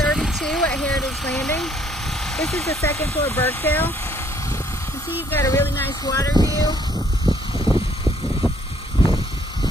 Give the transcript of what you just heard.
32 at Heritage Landing. This is the second floor Birkdale. You can see you've got a really nice water view.